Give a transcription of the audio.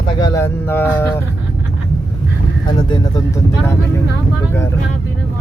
Tagalan na ano din, natuntun din namin yung Parang ano na, parang lugar. Grabe na.